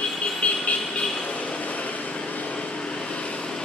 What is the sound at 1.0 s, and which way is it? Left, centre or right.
Vehicle, centre.